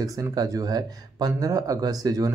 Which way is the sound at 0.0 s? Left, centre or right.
Right.